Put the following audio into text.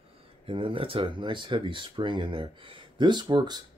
And then that's a nice heavy spring in there. This works.